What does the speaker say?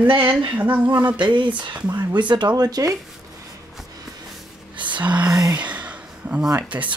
And then another one of these, my Wizardology. So I like this